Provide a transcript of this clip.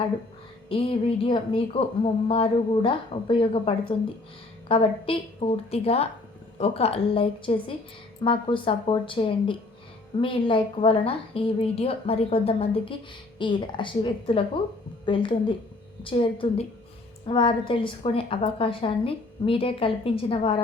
ఈ వీడియో మీకు ముమ్మారు కూడా ఉపయోగపడుతుంది. కాబట్టి పూర్తిగా ఒక లైక్ చేసి మాకు సపోర్ట్ చేయండి. మీ లైక్ వలన ఈ వీడియో మరికొంతమందికి ఈ రాశి వ్యక్తులకు వెళ్తుంది, చేరుతుంది. వారు తెలుసుకునే అవకాశాన్ని మీరే కల్పించిన వారు.